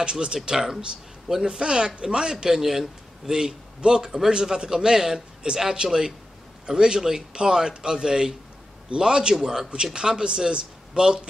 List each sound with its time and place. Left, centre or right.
0.0 s a man's voice: right